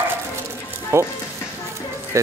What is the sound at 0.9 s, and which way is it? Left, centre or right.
Speech, right.